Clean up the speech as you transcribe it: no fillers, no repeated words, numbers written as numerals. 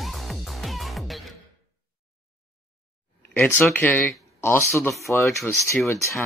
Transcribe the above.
It's okay. Also, the fudge was too intense.